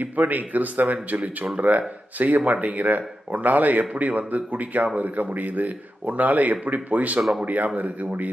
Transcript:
இப்ப நீ கிறிஸ்தவன் சொல்லி சொல்ற, செய்ய மாட்டேங்கிற, உன்னால எப்படி வந்து குடிக்காம இருக்க முடியுது, உன்னால எப்படி பொய் சொல்ல முடியாம இருக்க முடியுது?